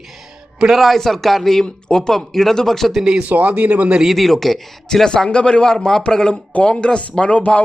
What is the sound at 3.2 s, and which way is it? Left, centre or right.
Speech, right.